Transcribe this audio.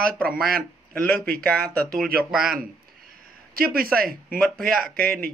ហើយប្រមាថលើសពីការទទួលយកបាន ជាពិសេសមិត្តភ័ក្តិគេនិ